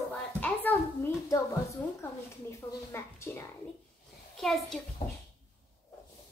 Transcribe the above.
Szóval ez a mi dobozunk, amit mi fogunk megcsinálni. Kezdjük is!